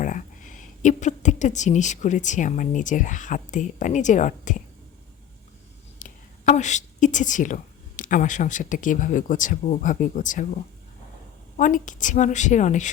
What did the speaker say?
এই প্রত্যেকটা জিনিস করেছি আমার নিজের হাতে বা নিজের অর্থে। আমার ইচ্ছে ছিল আমার সংসারটাকে এভাবে গোছাবো, ওভাবে গোছাবো। অনেক ইচ্ছে মানুষের অনেক।